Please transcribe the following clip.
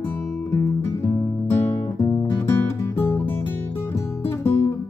(no speech)